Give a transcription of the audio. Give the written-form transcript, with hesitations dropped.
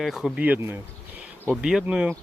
Я їх об'єдную. Об'єдную.